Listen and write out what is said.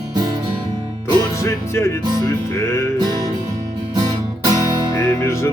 Тут життя відцвіте, і між